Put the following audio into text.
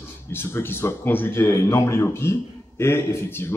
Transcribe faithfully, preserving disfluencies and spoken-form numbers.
Il se peut qu'il soit conjugué à une amblyopie et effectivement,